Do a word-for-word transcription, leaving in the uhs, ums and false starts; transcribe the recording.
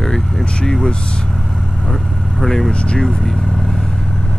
And she was, her, her name was Juvie.